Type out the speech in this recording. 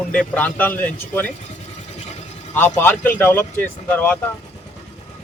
ఉండే ప్రాంతాలను ఎంచుకొని ఆ పార్కులు డెవలప్ చేసిన తర్వాత.